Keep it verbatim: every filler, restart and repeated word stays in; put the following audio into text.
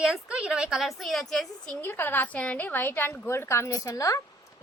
కు ఇరవై కలర్స్. ఇది వచ్చేసి single colour option అండి, white and gold combination లో.